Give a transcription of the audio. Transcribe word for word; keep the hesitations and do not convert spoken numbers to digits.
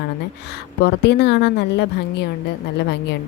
കാണുന്നത്. പുറത്തുനിന്ന് കാണാൻ നല്ല ഭംഗിയുണ്ട്, നല്ല ഭംഗിയുണ്ട്.